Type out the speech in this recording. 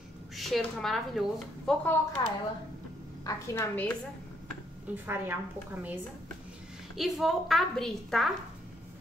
O cheiro tá maravilhoso. Vou colocar ela aqui na mesa, enfarinhar um pouco a mesa. E vou abrir, tá?